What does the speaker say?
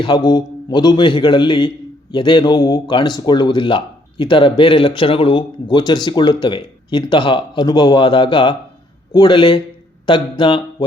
ಹಾಗೂ ಮಧುಮೇಹಿಗಳಲ್ಲಿ ಎದೆ ನೋವು ಕಾಣಿಸಿಕೊಳ್ಳುವುದಿಲ್ಲ. ಇತರ ಬೇರೆ ಲಕ್ಷಣಗಳು ಗೋಚರಿಸಿಕೊಳ್ಳುತ್ತವೆ. ಇಂತಹ ಅನುಭವವಾದಾಗ ಕೂಡಲೇ ತಜ್ಞ.